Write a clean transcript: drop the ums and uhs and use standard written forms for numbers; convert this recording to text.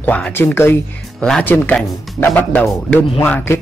Quả trên cây, lá trên cành đã bắt đầu đơm hoa kết.